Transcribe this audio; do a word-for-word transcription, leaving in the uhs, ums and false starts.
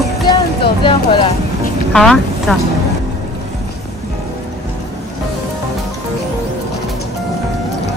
这样走，这样回来。好啊，走。